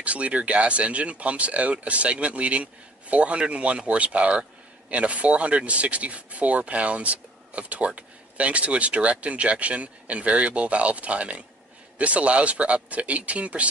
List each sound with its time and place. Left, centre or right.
0.0 s speech: right